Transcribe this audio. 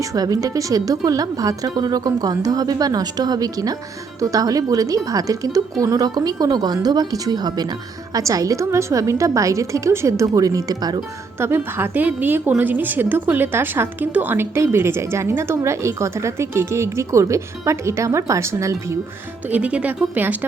সয়াবিনটাকে সেদ্ধ করলাম, ভাতটা কোনো রকম গন্ধ হবে বা নষ্ট হবে কি না, তো তাহলে বলে দিই ভাতের কিন্তু কোনো রকমই কোনো গন্ধ বা কিছুই হবে না। আর চাইলে তোমরা সয়াবিনটা বাইরে থেকেও সেদ্ধ করে নিতে পারো, তবে ভাতে দিয়ে কোনো জিনিস সেদ্ধ করলে তার স্বাদ কিন্তু অনেকটাই বেড়ে যায়। জানি না তোমরা এই কথাটাতে কে কে এগ্রি করবে, বাট এটা আমার পার্সোনাল ভিউ। তো এদিকে দেখো পেঁয়াজটা।